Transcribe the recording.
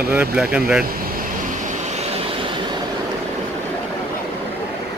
Black and red.